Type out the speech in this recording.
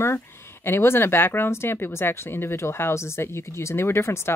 And it wasn't a background stamp. It was actually individual houses that you could use. And they were different styles.